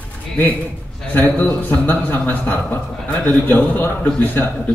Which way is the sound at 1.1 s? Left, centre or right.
Left.